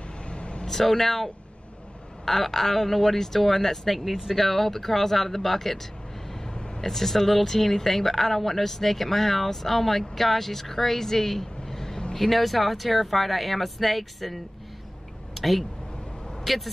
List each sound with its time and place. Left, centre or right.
0.3 s vehicle: left
0.7 s speech: centre
6.8 s speech: centre
15.3 s a sound: centre
16.4 s speech: centre